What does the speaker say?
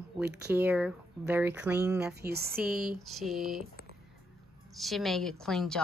With care, very clean. If you see, she make a clean job.